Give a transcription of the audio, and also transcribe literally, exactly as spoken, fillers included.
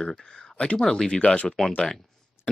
I do want to leave you guys with one thing.